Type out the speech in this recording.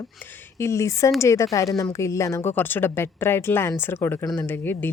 ഈ ലിസൺ ചെയ്ത കാര്യം നമുക്കില്ല, നമുക്ക് കുറച്ചുകൂടെ ബെറ്റർ ആയിട്ടുള്ള ആൻസർ കൊടുക്കണമെന്നുണ്ടെങ്കിൽ.